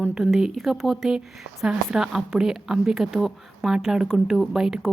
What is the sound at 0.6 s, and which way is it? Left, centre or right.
Speech, centre.